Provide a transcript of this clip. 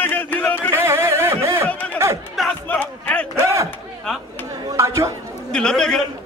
Bégal, di la bégal. Das ma. Aco. Di la bégal.